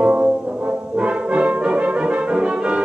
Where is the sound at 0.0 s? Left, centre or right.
Right.